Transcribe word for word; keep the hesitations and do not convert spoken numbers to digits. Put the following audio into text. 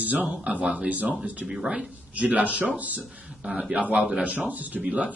Avoir raison is to be right. J'ai de la chance. Uh, avoir de la chance is to be lucky.